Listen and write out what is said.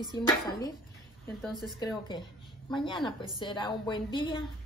Quisimos salir, entonces creo que mañana pues será un buen día.